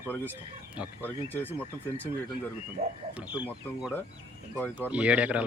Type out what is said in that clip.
తొలగిస్తాం. తొలగించేసి మొత్తం ఫెన్సింగ్ వేయడం జరుగుతుంది. చుట్టూ మొత్తం కూడా గవర్నమెంట్. 7 ఎకరాల.